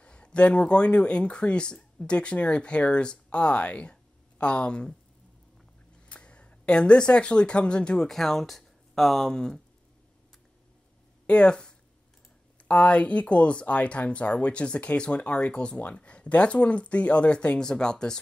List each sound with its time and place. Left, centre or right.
0.0 s speech: left
6.0 s speech: left
8.1 s speech: centre
11.2 s speech: left